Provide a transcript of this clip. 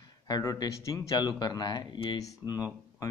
Hydro testing चालू करना है। ये इस।